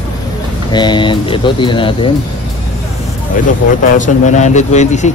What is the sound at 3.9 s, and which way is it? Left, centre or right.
A man's voice, left.